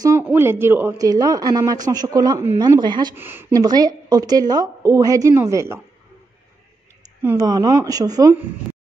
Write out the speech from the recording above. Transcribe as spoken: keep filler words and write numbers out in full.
ولا ديروا اوبتيلا. أنا ماكسون شوكولا ما نبغيهاش، نبغي اوبتيلا وهذه نوفيلا. Voilà شوفوا.